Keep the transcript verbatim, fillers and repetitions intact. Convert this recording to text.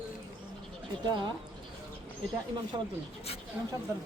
এটা এটা ইমাম সাহেবের জন্য। ইমাম সাহেব।